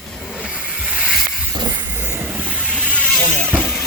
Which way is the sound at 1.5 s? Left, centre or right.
Right.